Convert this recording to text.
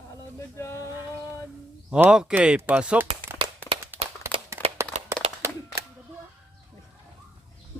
Okay, pasok.